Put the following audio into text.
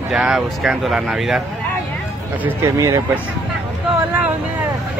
Ya buscando la Navidad. Así es que miren pues. Por todos lados, miren.